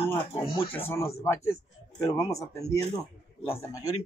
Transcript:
Con muchas zonas de baches, pero vamos atendiendo las de mayor importancia.